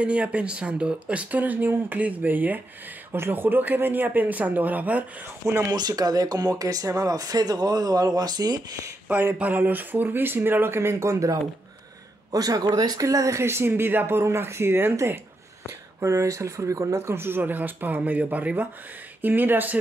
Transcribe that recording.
Venía pensando, esto no es ningún clickbait, ¿eh? Os lo juro que venía pensando grabar una música de como que se llamaba Fed God o algo así para los Furbies y mira lo que me he encontrado. ¿Os acordáis que la dejé sin vida por un accidente? Bueno, ahí está el Furby con Nat con sus orejas para medio para arriba. Y mira, se